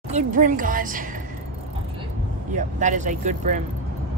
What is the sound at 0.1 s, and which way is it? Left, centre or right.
Speech, right.